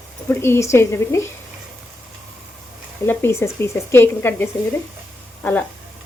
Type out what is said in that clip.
ఇప్పుడు ఈ స్టేజ్లో వీటిని ఇలా పీసెస్ పీసెస్ కేక్ని కట్ చేసింది చూడు అలా.